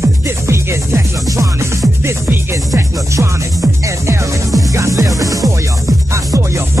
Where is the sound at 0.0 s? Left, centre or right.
Right.